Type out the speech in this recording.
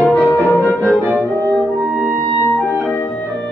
(no speech)